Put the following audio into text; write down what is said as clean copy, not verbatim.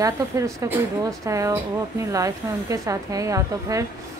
या तो फिर उसका कोई दोस्त है, वो अपनी लाइफ में उनके साथ है, या तो फिर।